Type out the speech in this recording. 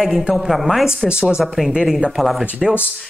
Então para mais pessoas aprenderem da palavra de Deus?